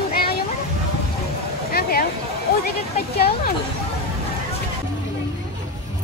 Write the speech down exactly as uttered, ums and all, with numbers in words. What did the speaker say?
អាវខ្ញុំអាវក្រៅអូយគេទៅជើង។